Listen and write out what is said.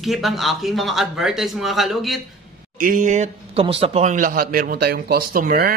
Skip ang aking mga advertise, mga kalugit. Kamusta po kayong lahat? Meron tayong customer.